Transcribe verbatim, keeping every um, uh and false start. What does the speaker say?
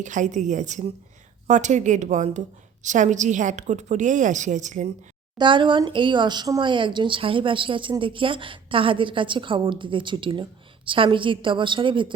খাইতে গিয়াছেন। মঠের গেট বন্ধ। Swamiji hat coat পরিয়াই আসিয়াছিলেন। দারোয়ান এই অসময়ে একজন সাহেব আসিয়াছেন দেখিয়া তাহাদের কাছে খবর দিতে ছুটিল। স্বামীজি ইত্যবসরে ভেতর।